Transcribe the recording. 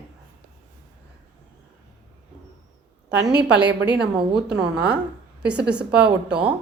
தண்ணி பழையபடி நம்ம ஊற்றுனோன்னா பிசு பிசுப்பாக ஒட்டும்.